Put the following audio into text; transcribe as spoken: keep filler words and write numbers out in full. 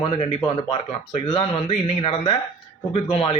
வந்து கண்டிப்பாக வந்து பார்க்கலாம். ஸோ இதுதான் வந்து இன்னைக்கு நடந்த குக் வித் Comali.